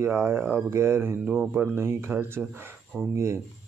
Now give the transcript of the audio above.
आय अब गैर हिंदुओं पर नहीं खर्च होंगे।